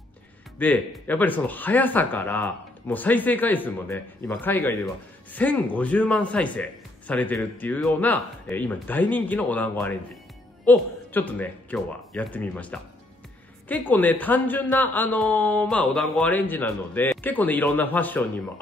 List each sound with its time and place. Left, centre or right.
0.6 s speech: centre